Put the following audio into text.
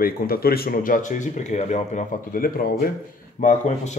I contatori sono già accesi perché abbiamo appena fatto delle prove, ma come possiamo